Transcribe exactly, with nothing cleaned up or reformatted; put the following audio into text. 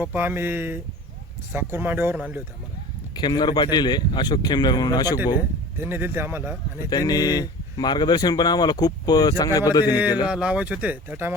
रोपं आम्ही साकूर मांडव्यावरून आणले होते आम्हाला. खेमनर पाटील आहे, अशोक खेमनर म्हणून, अशोक भाऊ. पाटील आहे, त्यांनी दिले ते आम्हाला आणि त्यांनी मार्गदर्शन पण आम्हाला खूप अ, चांगल्या ज्या टायमाला ते पद्धतीने केलं. ला- लावायचे होते त्या टायमाला.